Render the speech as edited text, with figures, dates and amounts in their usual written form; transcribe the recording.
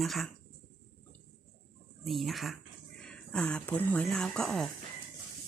นะคะ นี่นะคะ ผลหวยลาวก็ออก